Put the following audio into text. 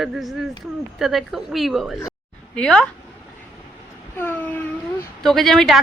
দুষ্টু দুষ্টু মুখটা দেখো, উই বাবা। রিও, তোকে যে আমি ডাক।